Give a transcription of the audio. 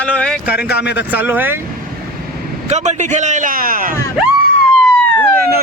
आलो आहे, कारण का आम्ही आता चाललो आहे कबड्डी खेळायला.